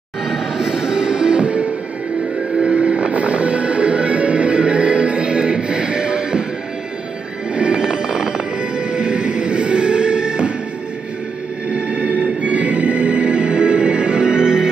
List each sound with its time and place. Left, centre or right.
0.7 s music: right
2.5 s music: right
7.5 s music: right
11.7 s music: right